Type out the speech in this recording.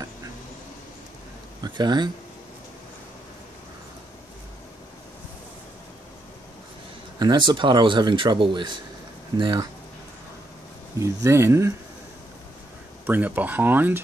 Okay. And that's the part I was having trouble with. Now, you then bring it behind.